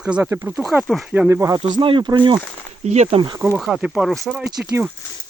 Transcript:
Сказати про ту хату, я небагато знаю про нього. Є там коло хати пару сарайчиків.